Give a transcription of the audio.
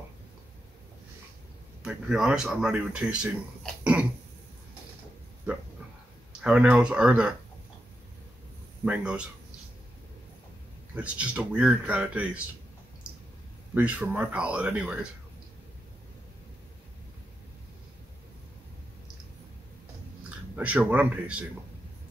Like, to be honest, I'm not even tasting the habaneros or the mangoes. It's just a weird kind of taste. At least for my palate, anyways. Not sure what I'm tasting.